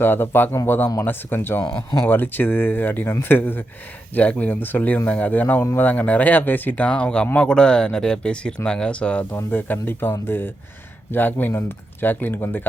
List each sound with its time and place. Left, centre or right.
0.0 s speech: left; by 9.2 s centre
9.3 s speech: left